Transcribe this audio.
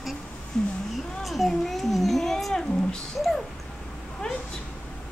Da, Timeus. Look. What?